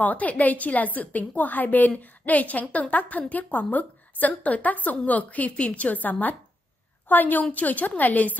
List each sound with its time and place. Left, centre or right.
0.0 s a woman's voice: left